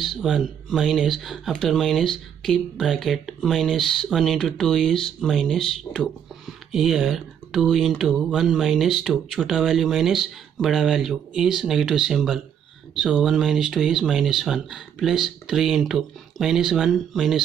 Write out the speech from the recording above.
1 minus, after minus keep bracket, minus 1 into 2 is minus 2. Here 2 into 1 minus 2, chota value minus bada value is negative symbol. So 1 minus 2 is minus 1 plus 3 into minus 1 minus